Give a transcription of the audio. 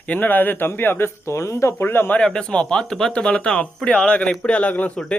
என்னடா இது தம்பி அப்படியே சொந்த புள்ள மாதிரி அப்படியே சும்மா பார்த்து பார்த்து வளர்த்தான், அப்படி ஆளாக்கணும் இப்படி ஆளாக்கணும்னு சொல்லிட்டு.